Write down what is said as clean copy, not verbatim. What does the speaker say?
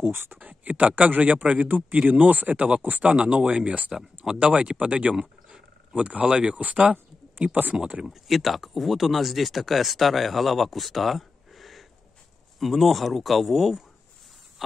Куст. Итак, как же я проведу перенос этого куста на новое место? Вот давайте подойдем вот к голове куста и посмотрим. Итак, вот у нас здесь такая старая голова куста. Много рукавов.